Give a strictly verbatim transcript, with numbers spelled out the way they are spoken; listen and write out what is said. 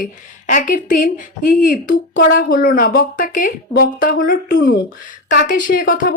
একের তিন, হি হি তুক করা হলো না। বক্তাকে? বক্তা হলো টুনু। কাকে সে কথা?